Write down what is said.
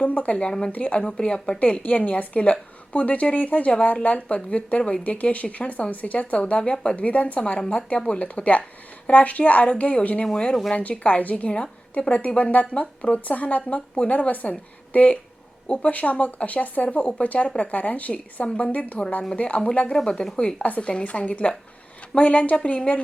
कुटुंब कल्याण मंत्री अनुप्रिया पटेल यांनी आज केलं. पुदुचेरी इथं जवाहरलाल पदव्युत्तर वैद्यकीय शिक्षण संस्थेच्या 14व्या पदवीदान समारंभात त्या बोलत होत्या. राष्ट्रीय आरोग्य योजनेमुळे रुग्णांची काळजी घेणं ते प्रतिबंधात्मक, प्रोत्साहनात्मक, पुनर्वसन ते उपशामक अशा सर्व उपचार प्रकारांशी संबंधित धोरणांमध्ये आमूलाग्र बदल होईल, असं त्यांनी सांगितलं. महिलांच्या प्रीमियर.